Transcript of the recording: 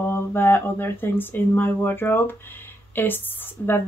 All the other things in my wardrobe is that